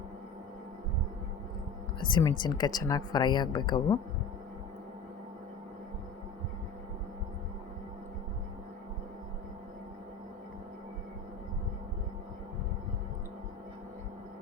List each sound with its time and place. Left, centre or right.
2.0 s speech: centre